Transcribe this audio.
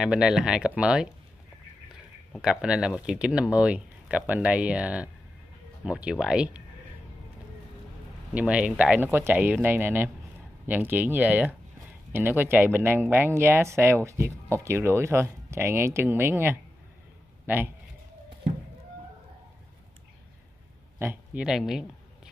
Hai bên đây là hai cặp mới. Một cặp bên đây là 1.950.000, cặp bên đây 1,7 triệu. Nhưng mà hiện tại nó có chạy bên đây nè anh em, vận chuyển về á thì nó có chạy, mình đang bán giá sale chỉ 1,5 triệu thôi, chạy ngay chân miếng nha. Đây. Đây, dưới đây miếng.